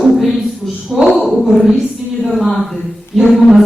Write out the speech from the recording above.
Українську школу у Королівстві Нідерланди, яку